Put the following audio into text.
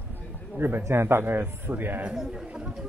日本现在大概4点。